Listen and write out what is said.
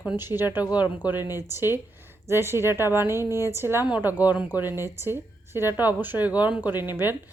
এখন শিরাটা গরম করে নিচ্ছি। যে শিরাটা বানিয়ে নিয়েছিলাম ওটা গরম করে নিচ্ছি। শিরাটা অবশ্যই গরম করে নেবেন।